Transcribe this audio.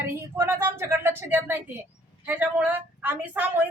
ही कोणाच आमच्याकडे लक्ष देत नाही ते. ह्याच्यामुळं आम्ही सामूहिक.